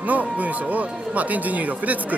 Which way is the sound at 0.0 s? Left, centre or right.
Right.